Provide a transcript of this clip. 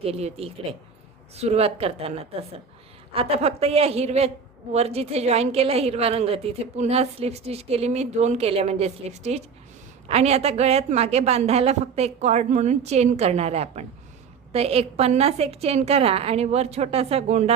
केली होती इकडे सुरुवात करताना तसं. आता फक्त या हिरव्या वर जिथे जॉईन केला हिरवा रंग, तिथे पुन्हा स्लिप स्टिच केली मी, दोन केल्या म्हणजे स्लिप स्टिच. आणि आता गळ्यात मागे बांधायला फक्त एक कॉर्ड म्हणून चेन करणार आहे आपण. तर एक 50 एक चेन करा आणि वर छोटासा गोंडा.